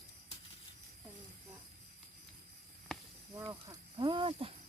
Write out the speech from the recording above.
อันนี้ก็ ยาวค่ะเออจ้ะ